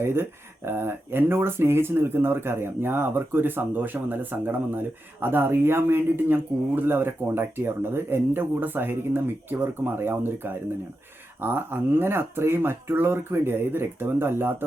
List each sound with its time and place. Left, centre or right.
0.0 s speech: right